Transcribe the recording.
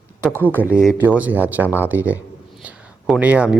တခုကလေးပြောစရာကြံပါသေးတယ်။ဟိုနေ့က